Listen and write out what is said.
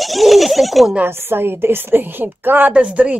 Nīsnan, ko nēs saēdēsnai, kaddan zdrīnai.